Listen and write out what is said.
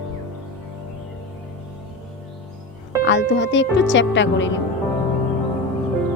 আলতো হাতে একটু চ্যাপটা করে নেব।